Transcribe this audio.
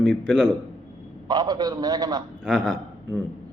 మీ పిల్లలు? పాప పేరు మేఘన. ఆహా.